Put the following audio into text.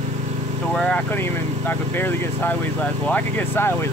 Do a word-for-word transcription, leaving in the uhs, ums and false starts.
To where I couldn't even, I could barely get sideways last. Well, I could get sideways.